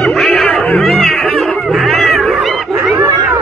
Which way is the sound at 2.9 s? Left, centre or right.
Centre.